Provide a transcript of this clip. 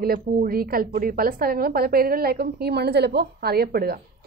പൂഴി, കൽപ്പൊടി, പല സ്ഥലങ്ങളും പല പേരുകളിലായിരിക്കും ഈ മണ്ണ് ചിലപ്പോൾ അറിയപ്പെടുക.